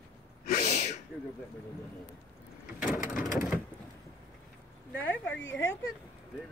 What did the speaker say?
Dave, are you helping?